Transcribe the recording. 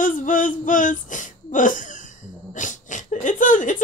Buzz, buzz, buzz, buzz. It's